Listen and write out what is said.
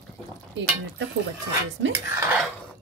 1 minute तक खूब अच्छे से इसमें।